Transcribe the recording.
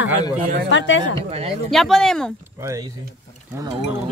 Algo así. Parte esa. Ya podemos. Vaya, ahí sí. Uno, uno.